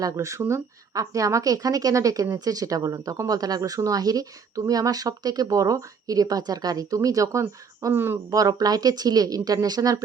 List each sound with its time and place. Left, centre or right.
0.0 s speech: right
7.9 s speech: right
8.3 s speech: right